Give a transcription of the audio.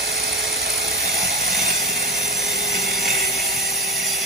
(no speech)